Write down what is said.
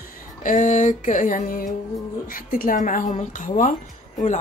يعني حطيت لها معاهم القهوة.